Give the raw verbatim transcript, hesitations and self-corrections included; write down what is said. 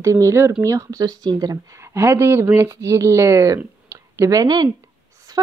Démêleur ب مية وخمسة وستين درهم. هذا يا البنات ديال البنان.